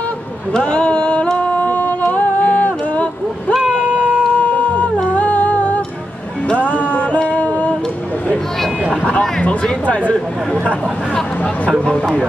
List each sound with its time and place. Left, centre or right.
0.5 s a sound: left
3.6 s boat: right
4.7 s humming: left
6.5 s music: left
7.2 s a sound: left
9.4 s speech: left